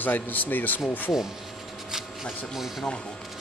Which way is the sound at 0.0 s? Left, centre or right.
Left.